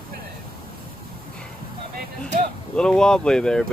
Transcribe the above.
A little wobbly there,